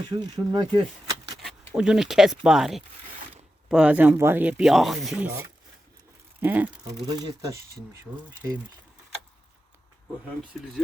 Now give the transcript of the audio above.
Şundan kes. Ucunu kes bari. Bazen var ya bir aksiz. He? Ha, bu da jet taş içinmiş o şeymiş. Bu hem silici.